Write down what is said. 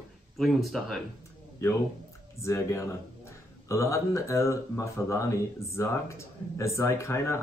Bring uns da rein. Jo, sehr gerne. Aladdin El-Mafaalani sagt, es sei keine